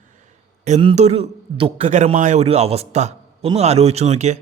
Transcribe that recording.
എന്തൊരു ദുഃഖകരമായ ഒരു അവസ്ഥ, ഒന്ന് ആലോചിച്ച് നോക്കിയേ.